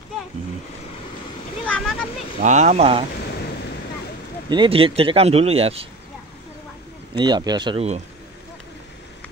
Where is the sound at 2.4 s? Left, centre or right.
Right.